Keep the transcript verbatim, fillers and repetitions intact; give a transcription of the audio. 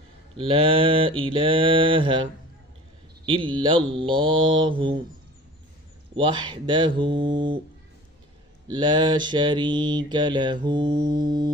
লা ইলাহা ইল্লাল্লাহু ওয়াহদাহু লা শারীকা লাহু।